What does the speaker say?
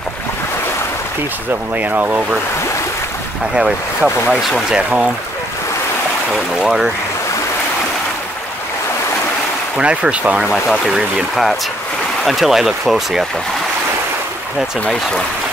Pieces of them laying all over. I have a couple nice ones at home, out in the water. When I first found them, I thought they were Indian pots, until I looked closely at them. That's a nice one.